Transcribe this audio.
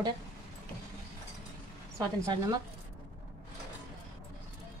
स्वाद अनुसार नमक,